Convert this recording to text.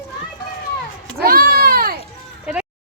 এটা।